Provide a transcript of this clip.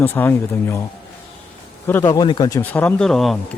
상황이거든요. 그러다 보니까 지금 사람들은